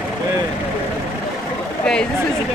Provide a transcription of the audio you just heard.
Guys, this is